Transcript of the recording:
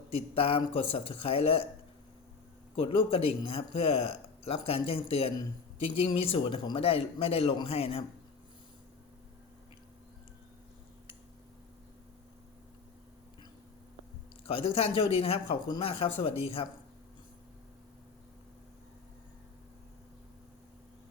ติดตามกด Subscribe และ กดรูปกระดิ่งนะครับ เพื่อรับการแจ้งเตือนจริง ๆ มีสูตรแต่ผมไม่ได้ลงให้นะครับ ขอให้ทุกท่านโชคดีนะครับ ขอบคุณมากครับ สวัสดีครับ